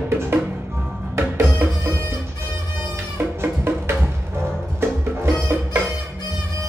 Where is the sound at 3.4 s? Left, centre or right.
Right.